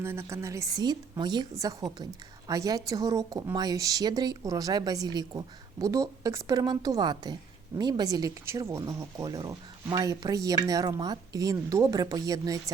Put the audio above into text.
На каналі Світ моїх захоплень. А я цього року маю щедрий урожай базиліку. Буду експериментувати. Мій базилік червоного кольору має приємний аромат, він добре поєднується.